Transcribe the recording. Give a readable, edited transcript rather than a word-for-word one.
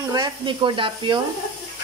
Ref ni Cordapio.